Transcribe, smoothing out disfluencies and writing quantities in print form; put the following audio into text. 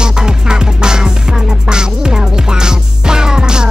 From the top to bottom, from the bottom, you know we got 'em. Got all the hoes.